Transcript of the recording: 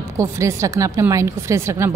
को फ्रेश रखना, अपने माइंड को फ्रेश रखना।